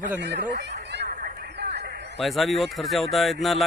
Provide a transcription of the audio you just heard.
पैसा भी बहुत खर्चा होता है, इतना।